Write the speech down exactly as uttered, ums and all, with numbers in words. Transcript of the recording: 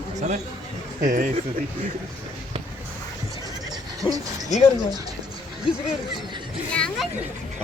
നീ കരഞ്ഞോ?